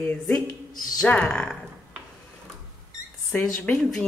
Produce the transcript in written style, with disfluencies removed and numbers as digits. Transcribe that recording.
E já! Seja bem-vindo.